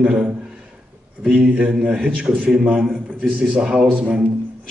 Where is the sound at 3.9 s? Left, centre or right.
Right.